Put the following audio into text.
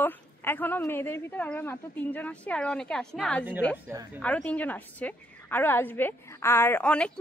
এখনো মেয়েদের ভিতর আমরা মাত্র তিনজন আসছি, আরো অনেকে আসে না, আসবে, আরো তিনজন আসছে, আরো আসবে। আর অনেক।